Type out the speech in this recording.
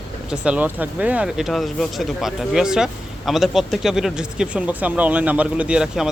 এটা সালোয়ার থাকবে আর এটা আসবে হচ্ছে দোপাট্টা। ভিউয়ার্সরা, আমাদের প্রত্যেকটা ভিডিও ডিসক্রিপশন বক্সে আমরা অনলাইন নাম্বারগুলো দিয়ে রাখি। আমাদের।